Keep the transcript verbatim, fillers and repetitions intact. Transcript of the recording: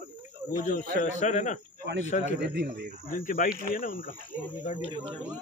वो जो sir, sir है ना, सर की जिनके बाइट लिए ना उनका।